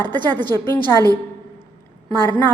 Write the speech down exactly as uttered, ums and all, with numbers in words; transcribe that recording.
భర్త చేత చెప్పించాలి. మర్నాడు.